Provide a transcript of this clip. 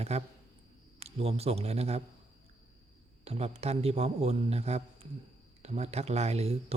นะครับ รวมส่งเลยนะครับ สำหรับท่านที่พร้อมโอนนะครับ สามารถทักไลน์หรือโทร